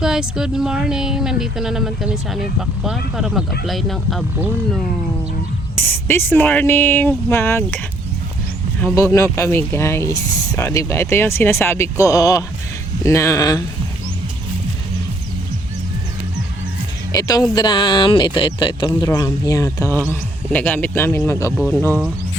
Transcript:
Guys, good morning. Nandito na naman kami sa aming pakwan para mag-apply ng abono. This morning, mag abono kami, guys. So, diba? Ito yung sinasabi ko, oh, na itong drum, itong drum. Yan, to. Ginagamit namin mag-abono.